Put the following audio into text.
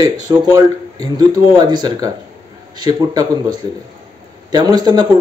So called हिंदुत्ववादी सरकार शेपूट टाकून बसलेले आहे. त्यामुळेच त्यांना.